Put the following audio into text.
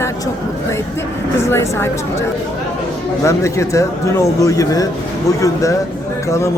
Çok mutlu etti. Kızılay'a sahip çıkacağız. Memlekete dün olduğu gibi bugün de kanımı